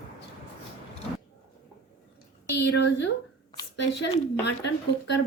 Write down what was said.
ఈరోజు special mutton cooker.